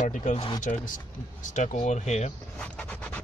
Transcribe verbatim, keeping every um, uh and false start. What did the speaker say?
Particles which are st- stuck over here.